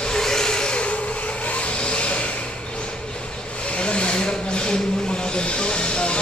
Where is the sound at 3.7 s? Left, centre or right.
Left.